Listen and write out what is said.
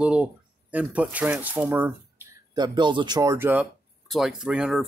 Little input transformer that builds a charge up to like 300,